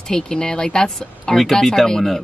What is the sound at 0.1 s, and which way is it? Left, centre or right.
Speech, centre.